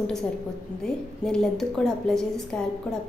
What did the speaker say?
ఉంటే సరిపోతుంది. నేను లెంత్కి కూడా అప్లై చేసి స్కాల్ప్ కూడా.